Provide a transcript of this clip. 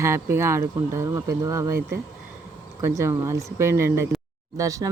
హ్యాపీగా ఆడుకుంటారు. మా పెద్ద బాబు అయితే కొంచెం అలసిపోయిండు ఎండకి. దర్శనం.